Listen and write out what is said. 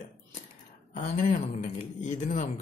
അങ്ങനെയാണെന്നുണ്ടെങ്കിൽ ഇതിന് നമുക്ക്